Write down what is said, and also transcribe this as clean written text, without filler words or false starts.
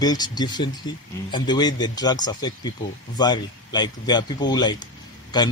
Built differently, and the way the drugs affect people vary. Like there are people who like can